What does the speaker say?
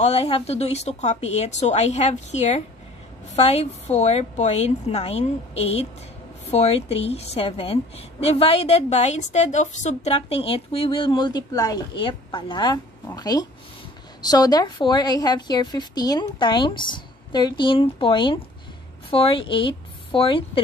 All I have to do is to copy it. So I have here 54.98437 divided by, instead of subtracting it, we will multiply it pala. Okay? So therefore, I have here 15 times 13.4843.